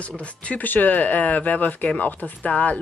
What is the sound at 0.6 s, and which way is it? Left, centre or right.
Speech, left.